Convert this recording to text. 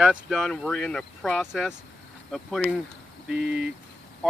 That's done. We're in the process of putting the